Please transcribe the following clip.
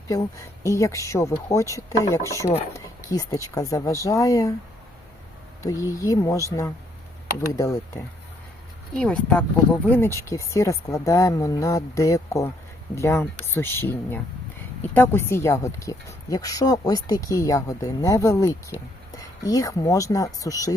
І якщо ви хочете, якщо кісточка заважає, то її можна видалити. І ось так половиночки всі розкладаємо на деко для сушіння. І так усі ягодки. Якщо ось такі ягоди невеликі, їх можна сушити.